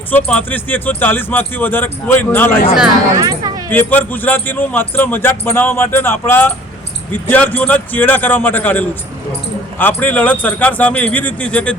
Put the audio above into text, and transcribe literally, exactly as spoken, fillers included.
એકસો પાંત્રીસથી એકસો ચાલીસ માર્કથી વધારે કોઈ ના લાવી શકે. પેપર ગુજરાતીનું માત્ર મજાક બનાવવા માટે અને આપણા વિદ્યાર્થીઓના ચેડા કરવા માટે કાઢેલું છે. આપણી લડત સરકાર સામે એવી રીતની છે કે.